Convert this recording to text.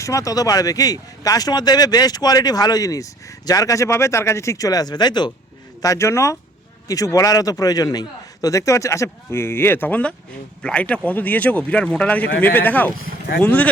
Customer তত বাড়বে কি, কাস্টমার দেবে বেস্ট কোয়ালিটি, ভালো জিনিস, যার কাছে পাবে তার কাছে ঠিক চলে আসবে, তাই তো? তার জন্য কিছু বলারও তো প্রয়োজন নেই। তো দেখতে পাচ্ছি, আচ্ছা ইয়ে তখন দা প্লাইটা কত দিয়েছো গো? বিরাট মোটা লাগছে, একটু মেপে দেখাও বন্ধুদেরকে।